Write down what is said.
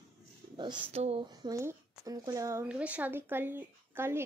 बस तो वहीं उनको लगा उनकी भी शादी कल कल ही।